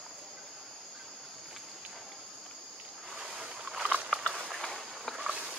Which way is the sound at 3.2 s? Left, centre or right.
Centre.